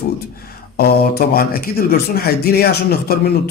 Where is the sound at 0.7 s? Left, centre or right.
Left.